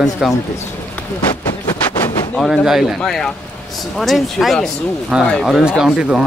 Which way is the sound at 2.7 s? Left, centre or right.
Centre.